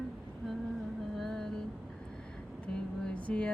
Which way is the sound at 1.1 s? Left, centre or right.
Centre.